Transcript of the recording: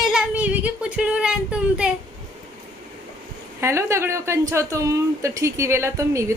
मी भी की पूछणू रैन तुमते। हेलो दगड़ियों, कन छो तुम? तो ठीक ही वेला तुम, मी भी।